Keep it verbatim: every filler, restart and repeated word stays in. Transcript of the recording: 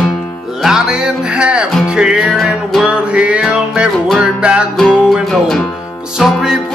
Well, I didn't have a care in the world, hell, never worried about growing old. But some people